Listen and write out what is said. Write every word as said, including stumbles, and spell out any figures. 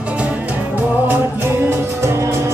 And what you stand.